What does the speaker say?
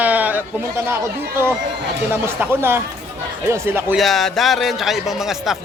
Pumunta na ako dito at kinamusta ko na. Ayun, sila Kuya Darren, tsaka ibang mga staff.